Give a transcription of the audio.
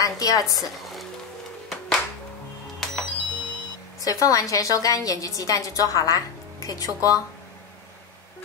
按第二次，水分完全收干，盐焗鸡蛋就做好啦，可以出锅。